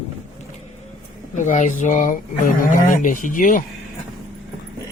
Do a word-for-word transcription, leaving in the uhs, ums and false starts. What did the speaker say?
તો ગાઈસ, જો ભાઈ ગાડી બેસી ગયો.